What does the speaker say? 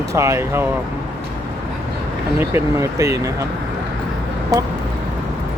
ชายเขาครับ อันนี้เป็นมือตีนะครับ ป๊อก